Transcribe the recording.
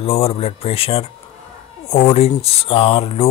Lower blood pressure. Oranges are low.